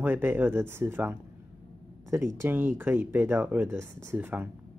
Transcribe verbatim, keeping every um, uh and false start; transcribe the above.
会背二的次方，这里建议可以背到二的十次方。